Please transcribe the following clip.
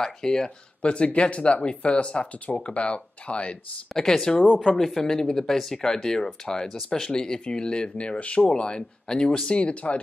Back here, but to get to that we first have to talk about tides. Okay, so we're all probably familiar with the basic idea of tides, especially if you live near a shoreline, and you will see the tide